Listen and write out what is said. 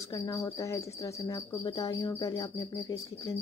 करना होता है, जिस तरह से मैं आपको बता रही हूँ। पहले आपने अपने फेस की क्लींजिंग।